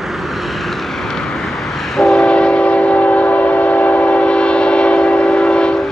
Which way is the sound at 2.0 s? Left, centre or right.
Centre.